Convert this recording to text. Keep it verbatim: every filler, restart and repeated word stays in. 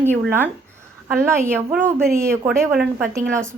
வழங்கியுள்ளான். அல்லாஹ் எவ்வளோ பெரிய கொடைவள்ளல்னு பார்த்தீங்களா?